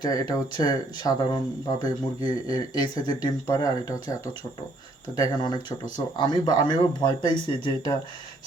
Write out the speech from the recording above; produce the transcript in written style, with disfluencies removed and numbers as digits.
এটা হচ্ছে সাধারণভাবে মুরগি এই সাইজের ডিম পারে, আর এটা হচ্ছে এত ছোট। তো দেখেন অনেক ছোট। সো আমি আবার ভয় পাইছি যে এটা।